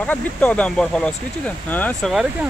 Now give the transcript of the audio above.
Faqat bitta odam bor xoloski ichida. Ha, sig'ar ekan.